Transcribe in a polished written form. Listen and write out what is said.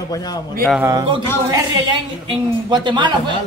Bien, Ajá. Con Henry allá en Guatemala fue.